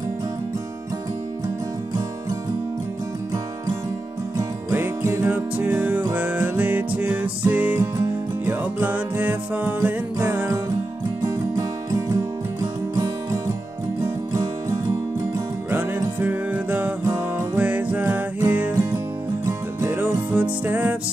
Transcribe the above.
Waking up too early to see your blonde hair falling down. Running through the hallways, I hear the little footsteps.